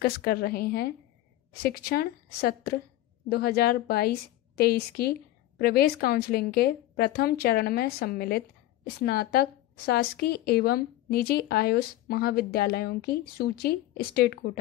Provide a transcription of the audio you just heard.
Discuss कर रहे हैं शिक्षण सत्र 2022-23 की प्रवेश काउंसलिंग के प्रथम चरण में सम्मिलित स्नातक शासकीय एवं निजी आयुष महाविद्यालयों की सूची स्टेट कोटा।